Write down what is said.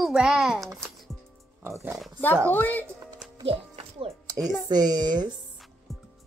Rest. Okay. So pour it? Yes, pour it. It says,